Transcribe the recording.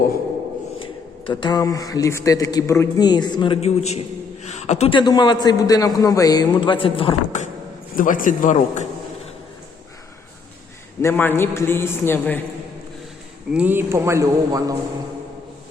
То там ліфти такі брудні, смердючі. А тут я думала, цей будинок новий, йому 22 роки. 22 роки. Нема ні плісняви, ні помальованого.